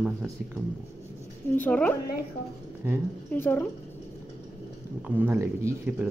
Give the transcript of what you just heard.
Más así como... ¿Un zorro? Conejo. ¿Eh? ¿Un zorro? Como un alebrije, pero.